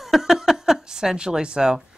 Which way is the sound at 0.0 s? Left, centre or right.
Centre.